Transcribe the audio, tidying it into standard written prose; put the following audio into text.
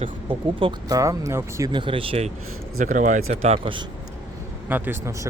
Покупок та необхідних речей. Закривається також, натиснувши.